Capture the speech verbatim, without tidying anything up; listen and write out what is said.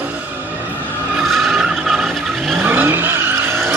(no speech)